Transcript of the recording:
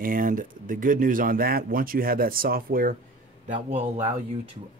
And the good news on that, once you have that software, that will allow you to